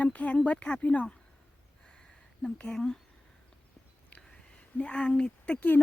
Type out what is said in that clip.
น้ำแข็งเบิดค่ะพี่น้อง น้ำแข็ง ในอ่างนี่ตะกี้